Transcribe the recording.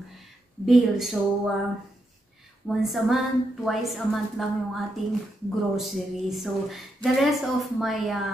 bill. So, once a month, twice a month lang yung ating grocery. So, the rest of my